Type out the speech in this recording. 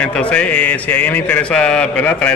Entonces, si a alguien le interesa, ¿verdad?, traer